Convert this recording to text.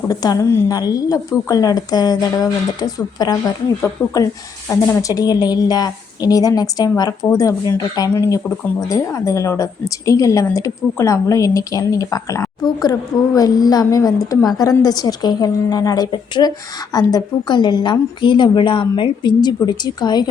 கொடுத்தாலும் நல்ல பூக்கள் அடுத்த தடவை வந்துட்டு சூப்பராக வரும். இப்போ பூக்கள் வந்து நம்ம செடிகளில் இல்லை, இனி தான் நெக்ஸ்ட் டைம் வரப்போகுது அப்படின்ற டைமில் நீங்கள் கொடுக்கும்போது அதுகளோட செடிகளில் வந்துட்டு பூக்கள் அவ்வளோ எண்ணிக்கையால் நீங்கள் பார்க்கலாம். பூக்கிற பூ எல்லாமே வந்துட்டு மகரந்த சேர்க்கைகள் நடைபெற்று அந்த பூக்கள் எல்லாம் கீழே விழாமல் பிஞ்சு பிடிச்சி காய்கள்.